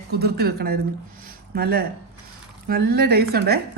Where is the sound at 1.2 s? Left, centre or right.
Right.